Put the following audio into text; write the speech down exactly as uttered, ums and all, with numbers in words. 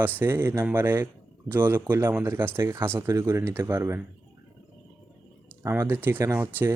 আছে, এই নাম্বারে যোগাযোগ করলে আমাদের কাছ থেকে খাঁচা তৈরি করে নিতে পারবেন। আমাদের ঠিকানা হচ্ছে।